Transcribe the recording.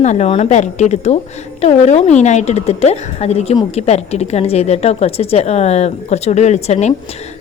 നല്ലോണം പുരട്ടിയെടുത്തു. എന്നിട്ട് ഓരോ മീനായിട്ട് എടുത്തിട്ട് അതിലേക്ക് മുക്കി പുരട്ടിയെടുക്കുകയാണ് ചെയ്തത് കേട്ടോ. കുറച്ചുകൂടി വെളിച്ചെണ്ണയും.